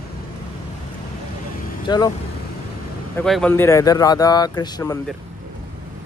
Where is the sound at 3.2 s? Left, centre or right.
Centre.